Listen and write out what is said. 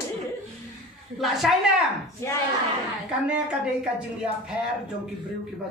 La shai ne em? Kane ka dei ka jingïapher jong ki briew kiba.